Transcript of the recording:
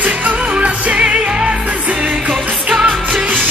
Czy ula się jest ryzyko, że skończy.